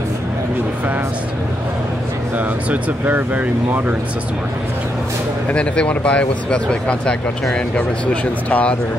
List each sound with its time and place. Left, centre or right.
2.3 s speech: right
5.5 s speech: centre